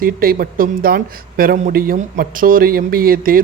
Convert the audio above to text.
சீட்டை மட்டும்தான் பெற முடியும். மற்றொரு எம்பிஏ.